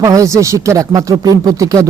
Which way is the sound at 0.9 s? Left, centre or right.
Right.